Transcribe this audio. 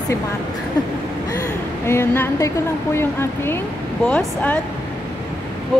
Si Mac. Ayun, naantay ko lang po yung aking boss at